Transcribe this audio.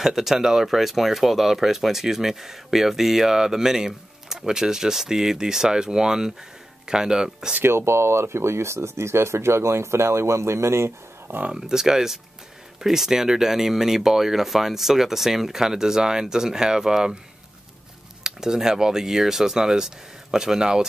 At the $10 price point, or $12 price point, excuse me, we have the Mini, which is just the size 1 kind of skill ball. A lot of people use these guys for juggling. Finale Wembley Mini. This guy is pretty standard to any mini ball you're going to find. It's still got the same kind of design. It doesn't have all the gears, so it's not as much of a novelty.